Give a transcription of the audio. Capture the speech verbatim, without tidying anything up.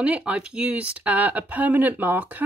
On it, I've used uh, a permanent marker.